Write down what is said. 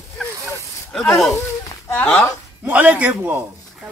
E tɔgɔ? Han? Mɔgɔ ale k'e bugɔ.